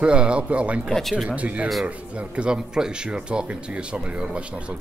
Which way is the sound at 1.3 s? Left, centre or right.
Right.